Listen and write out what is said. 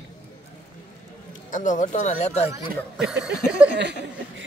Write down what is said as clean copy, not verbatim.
આમ તો વટોના લેતા હોય કિલો.